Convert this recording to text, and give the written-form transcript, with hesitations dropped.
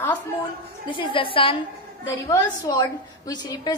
Half moon, this is the sun, the reverse sword which represents.